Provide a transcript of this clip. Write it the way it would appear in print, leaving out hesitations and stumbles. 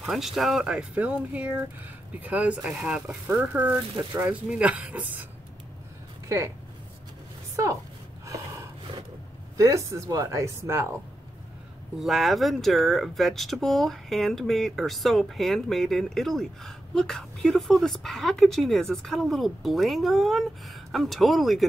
Punched out. I film here because I have a fur herd that drives me nuts. Okay, so this is what I smell. Lavender vegetable handmade or soap handmade in Italy. Look how beautiful this packaging is. It's got a little bling on. I'm totally going